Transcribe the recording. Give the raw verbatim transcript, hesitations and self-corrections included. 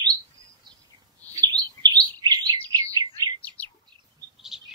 (no speech)